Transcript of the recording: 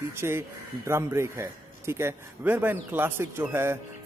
पीछे drum brake है, ठीक है। Where by in classic जो है।